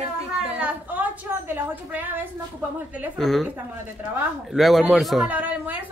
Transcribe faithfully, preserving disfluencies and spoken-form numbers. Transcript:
Trabajar a las ocho, de las ocho para allá a veces no ocupamos el teléfono uh-huh. porque estamos de trabajo. Luego almuerzo. A la hora del almuerzo.